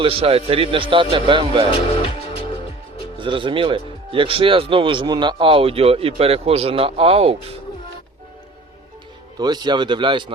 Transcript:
Лишається рідне штатне BMW. Зрозуміли? Якщо я знову жму на аудіо і переходжу на AUX, то ось я видивляюсь.